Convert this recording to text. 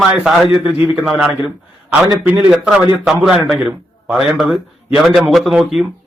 സാഹചര്യത്തിൽ ജീവിക്കുന്നവനാണെങ്കിലും അവന്റെ പിന്നിൽ എത്ര വലിയ തമ്പുരാനുണ്ടെങ്കിലും പറയേണ്ടത് യവന്റെ മുഖത്ത് നോക്കിയും.